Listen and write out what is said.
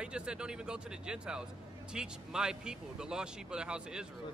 He just said don't even go to the Gentiles. Teach my people, the lost sheep of the house of Israel.